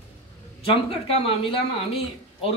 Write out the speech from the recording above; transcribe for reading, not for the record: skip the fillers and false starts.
जमघटका मामिलामा हामी अरू।